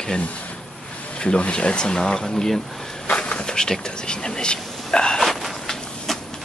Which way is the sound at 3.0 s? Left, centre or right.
Left.